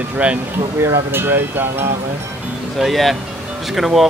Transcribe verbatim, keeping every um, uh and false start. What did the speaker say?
Drenched, but we are having a great time, aren't we? So yeah, just gonna walk.